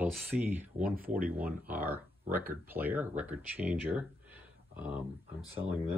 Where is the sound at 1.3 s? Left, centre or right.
Centre.